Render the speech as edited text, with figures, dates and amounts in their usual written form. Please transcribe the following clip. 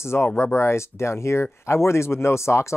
This is all rubberized down here. I wore these with no socks